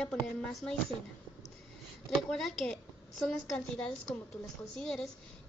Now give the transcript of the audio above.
A poner más maicena. Recuerda que son las cantidades como tú las consideres.